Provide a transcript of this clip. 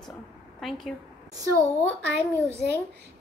So thank you. So I'm using